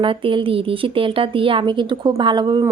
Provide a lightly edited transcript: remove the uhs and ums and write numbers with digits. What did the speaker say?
তেল দিয়ে দিয়েছি। তেলটা দিয়ে আমি কিন্তু খুব ভালোভাবে।